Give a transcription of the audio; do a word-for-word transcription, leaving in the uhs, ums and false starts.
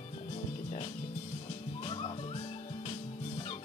思い出だらけ。